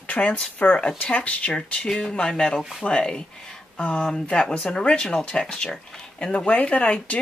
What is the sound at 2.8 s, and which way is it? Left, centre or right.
Speech, centre.